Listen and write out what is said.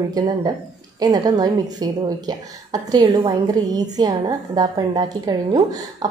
ഒഴിക്കുന്നുണ്ട്. എന്നിട്ട് നന്നായി മിക്സ് ചെയ്ത് ഒഴിക്കുക. അത്രയേ ഉള്ളൂ. ഭയങ്കര ഈസിയാണ്. ഇതാപ്പം ഉണ്ടാക്കി കഴിഞ്ഞു.